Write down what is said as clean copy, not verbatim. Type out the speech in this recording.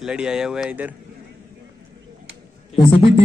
खिलाड़ी आया हुआ है इधर। तो सभी।